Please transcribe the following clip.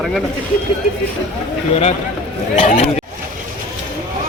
Shivaratri.